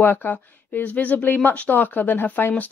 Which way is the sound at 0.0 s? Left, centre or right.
Left.